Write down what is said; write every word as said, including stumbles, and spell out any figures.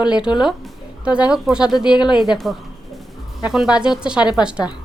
Late হলো। তো যাই হোক, প্রসাদও দিয়ে গেলো। এই দেখো এখন বাজে হচ্ছে সাড়ে পাঁচটা।